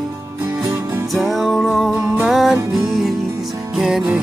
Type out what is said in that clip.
Down on my knees, can you